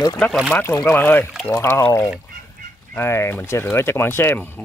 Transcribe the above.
Nước rất là mát luôn các bạn ơi. Wow. Đây, mình sẽ rửa cho các bạn xem.